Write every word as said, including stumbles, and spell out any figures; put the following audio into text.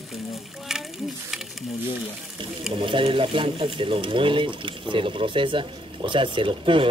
Como sale la planta, se lo muele, se lo procesa, o sea, se lo cuela.